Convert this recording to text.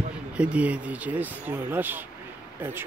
Hediye edeceğiz diyorlar. Evet.